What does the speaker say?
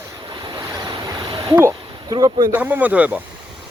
우와! 들어갈 뻔했는데 한 번만 더 해봐.